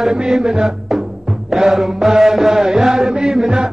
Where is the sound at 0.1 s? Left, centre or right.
Centre.